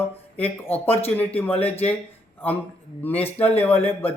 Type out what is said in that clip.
એક ઓપોર્ચ્યુનિટી મળે, જે નેશનલ લેવલે.